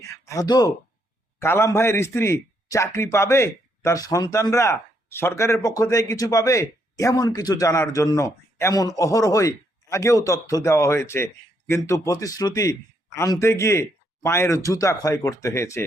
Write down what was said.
আদৌ কালাম ভাইয়ের স্ত্রী চাকরি পাবে, তার সন্তানরা সরকারের পক্ষ থেকে কিছু পাবে, এমন কিছু জানার জন্য এমন অহরহই আগেও তথ্য দেওয়া হয়েছে, কিন্তু প্রতিশ্রুতি আনতে গিয়ে পায়ের জুতা ক্ষয় করতে হয়েছে।